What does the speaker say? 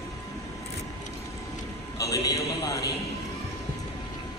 Olivia Milani.